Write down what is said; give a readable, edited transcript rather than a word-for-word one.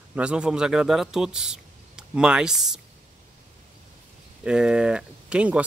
Nós não vamos agradar a todos, mas quem gosta